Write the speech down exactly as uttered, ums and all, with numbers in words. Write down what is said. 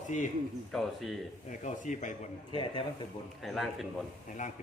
สี่ เก้าสี่ เออเก้าสี่ไปบน แค่แต่มันเป็นบน ให้ล่างขึ้นบน ให้ล่างขึ้น